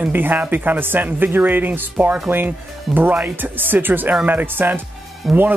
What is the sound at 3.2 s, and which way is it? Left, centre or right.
Speech, right.